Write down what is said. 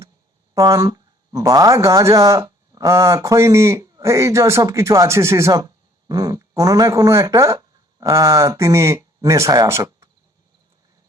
পান বা গাঁজা, খৈনি, এই যা সব কিছু আছে সেসব কোনো না কোনো একটা তিনি নেশায় আসক্ত।